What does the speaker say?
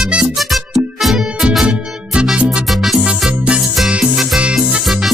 (no speech)